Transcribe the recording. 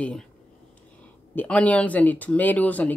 The onions and the tomatoes and the